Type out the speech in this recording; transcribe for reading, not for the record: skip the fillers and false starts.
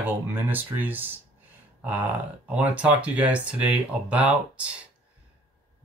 Ministries. I want to talk to you guys today about